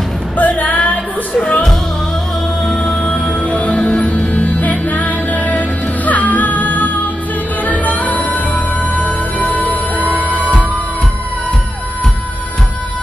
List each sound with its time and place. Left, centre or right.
0.4 s music: left
3.2 s music: left